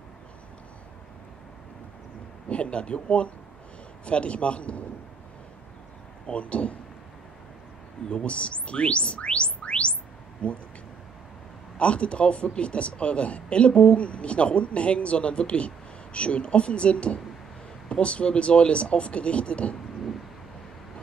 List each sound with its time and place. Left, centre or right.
2.5 s a man's voice: left
6.2 s speech: left
8.1 s speech: left
11.8 s speech: left